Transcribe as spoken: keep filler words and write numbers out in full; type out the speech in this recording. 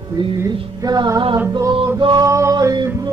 پیش کرد. آگاهی.